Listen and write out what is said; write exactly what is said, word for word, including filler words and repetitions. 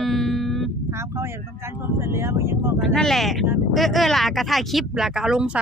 ม ถามเขาอยากต้องการความช่วยเหลือบ่ยังบอกกัน นั่นแหละ เออเออล่ะก็ถ่ายคลิปล่ะก็เอาลง